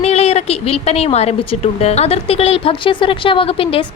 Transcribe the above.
ഇറക്കി വിൽപ്പനയും ആരംഭിച്ചിട്ടുണ്ട്. അതിർത്തികളിൽ ഭക്ഷ്യസുരക്ഷാ വകുപ്പിന്റെ